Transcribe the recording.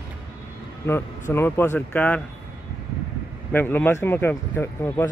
No, so no me puedo acercar. Lo máximo que me puedo.